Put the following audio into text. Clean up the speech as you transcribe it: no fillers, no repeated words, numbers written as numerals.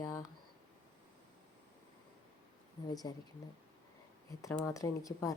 എന്ന് വിചാരിക്കുന്നത്. എത്രമാത്രം എനിക്ക്.